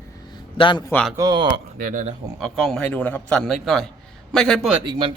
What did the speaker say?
ด้านขวาก็เดี๋ยวนะผมเอากล้องมาให้ดูนะครับ สั่นนิดหน่อย ไม่เคยเปิดอีกเหมือน